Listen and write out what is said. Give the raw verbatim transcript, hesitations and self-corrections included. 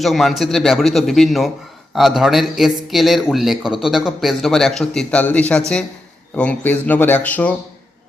মানচিত্রে ব্যবহৃত বিভিন্ন ধরনের স্কেলের উল্লেখ করো। তো দেখো, পেজ নম্বর একশো তেতাল্লিশ আছে এবং পেজ নম্বর একশো।